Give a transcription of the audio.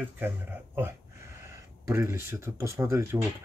Камера. Ой, прелесть. Это посмотрите, вот.